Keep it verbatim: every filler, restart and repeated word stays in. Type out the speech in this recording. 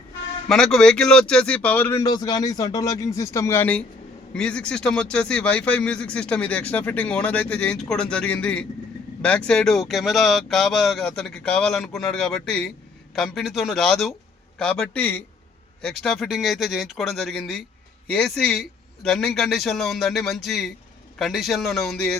మనకు వెహికల్లో వచ్చేసి పవర్ విండోస్ కానీ, central locking system కానీ, మ్యూజిక్ సిస్టమ్ వచ్చేసి wifi music system. ఇది extra fitting owner అయితే చేయించుకోవడం జరిగింది. Back side camera కావా అతనికి కావాలనుకున్నాడు కాబట్టి, కంపెనీతోను రాదు కాబట్టి ఎక్స్ట్రా ఫిట్టింగ్ అయితే చేయించుకోవడం జరిగింది. ఏసీ రన్నింగ్ కండిషన్లో ఉందండి, మంచి కండిషన్లోనే ఉంది.